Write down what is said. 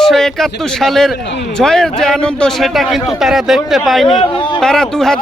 1971 সালের জয়ের যে আনন্দ সেটা কিন্তু তারা দেখতে পায়নি। তারা।